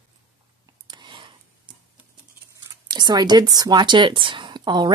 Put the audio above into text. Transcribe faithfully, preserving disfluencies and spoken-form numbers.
So I did swatch it already.